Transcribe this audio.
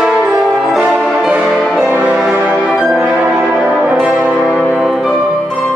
(no speech)